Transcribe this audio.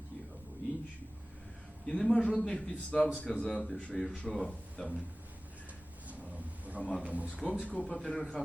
Ті або інші. І нема жодних підстав сказати, що якщо там громада Московського патріархату.